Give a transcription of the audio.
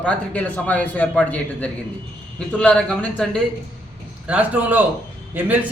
పాత్రికేయుల సమావేశం ఏర్పాటు చేయడం జరిగింది. మిత్రులారా గమనించండి, రాష్ట్రంలో ఎమ్మెల్సీ.